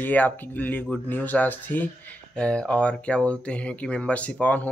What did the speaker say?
ये आपके लिए गुड न्यूज़ आज थी। और क्या बोलते हैं कि मेंबरशिप ऑन हो।